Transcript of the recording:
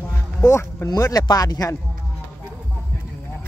โอ้ย มันมืดแล้วป่านี่หั่น